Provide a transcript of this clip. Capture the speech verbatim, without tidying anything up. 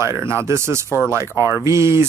Now this is for like R Vs.